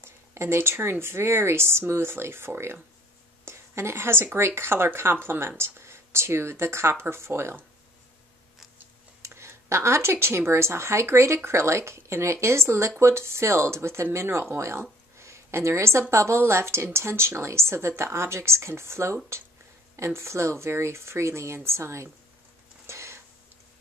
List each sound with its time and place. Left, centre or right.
0.0 s speech: right
9.2 s speech: right
22.8 s a sound: right